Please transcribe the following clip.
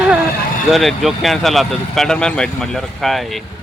जर joke cancel आता Spiderman माहीत म्हटल्यावर काय?